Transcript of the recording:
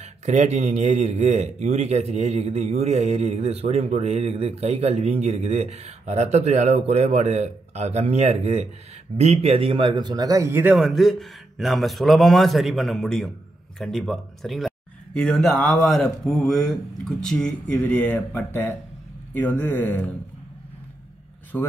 Creatinine ஏறி இருக்குது, uric acid ஏறி இருக்குது, யூரியா ஏறி இருக்குது, சோடியம் குளோரைடு ஏறி இருக்குது, கை கால் வீங்கி இருக்குது, ரத்தத்துடைய அளவு குறைபாடு கம்மியாக இருக்குது, பிபி அதிகமாக இருக்குதுன்னு சொன்னாக்கா இதை வந்து நாம் சுலபமாக சரி பண்ண முடியும் கண்டிப்பாக. சரிங்களா? இது வந்து ஆவார பூவு, குச்சி, இதோடைய பட்டை, இது வந்து சுகர்.